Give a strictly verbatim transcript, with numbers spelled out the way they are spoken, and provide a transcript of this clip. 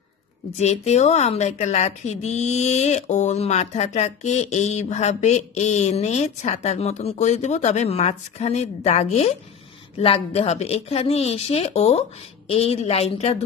যেতেও আমরা একটা লাঠি দিয়ে ওর মাথাটাকে এইভাবে এনে ছাতার মতন করে দেব, তবে মাঝখানের দাগে লাগতে হবে। এখানে এসে ও এই লাইনটা।